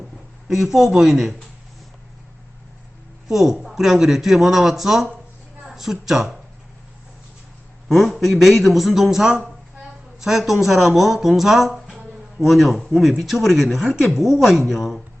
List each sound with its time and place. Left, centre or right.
0.4 s speech: centre
3.2 s speech: centre
7.9 s speech: centre